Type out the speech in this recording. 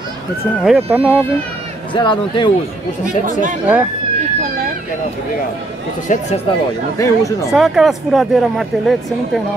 Aí, tá nova, hein? Zerado, não tem uso. Custa 700. É. Obrigado. Custa 700 da loja. Não tem uso, não. Só aquelas furadeiras martelete, você não tem não.